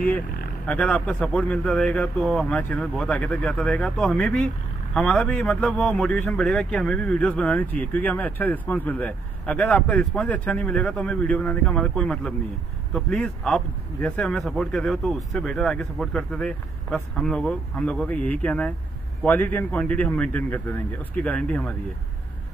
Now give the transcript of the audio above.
अगर आपका सपोर्ट मिलता रहेगा तो हमारा चैनल बहुत आगे तक जाता रहेगा, तो हमें भी, हमारा भी मतलब वो मोटिवेशन बढ़ेगा कि हमें भी वीडियोस बनानी चाहिए, क्योंकि हमें अच्छा रिस्पॉन्स मिल रहा है। अगर आपका रिस्पॉन्स अच्छा नहीं मिलेगा तो हमें वीडियो बनाने का हमारा कोई मतलब नहीं है। तो प्लीज़ आप जैसे हमें सपोर्ट कर रहे हो तो उससे बेटर आगे सपोर्ट करते रहे। बस हम लोगों का यही कहना है, quality and quantity हम मेंटेन करते रहेंगे, उसकी गारंटी हमारी है।